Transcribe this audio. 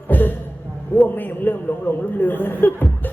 กูว่าแม่มึงเริ่มหลงหลงลืมลืมๆแล้ว